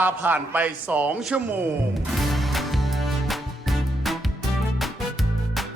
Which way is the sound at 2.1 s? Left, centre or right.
Centre.